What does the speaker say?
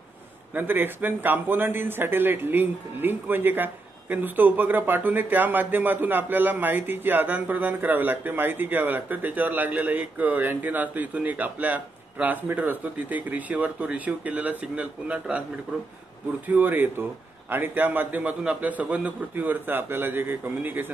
नंतर explain component in satellite link. Link म्हणजे काय, की नुसतं उपग्रह पाठवून त्या माध्यमातून आपल्याला माहितीची आदानप्रदान करावे लागते, माहिती घ्यावी लागते. त्याच्यावर लागलेला एक अँटिना असतो, इथून एक आपल्या ट्रान्समीटर असतो, तिथे एक रिसिव्हर, तो रिसीव्ह केलेला सिग्नल पुन्हा ट्रान्समिट करून पृथ्वीवर येतो आणि त्या माध्यमातून आपल्या सबंध पृथ्वीवरचं आपल्याला जे काही कम्युनिकेशन.